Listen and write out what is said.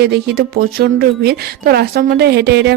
দেখি তো প্রচণ্ড ভিড়। তো রাস্তার মধ্যে হেঁটে হেঁটে।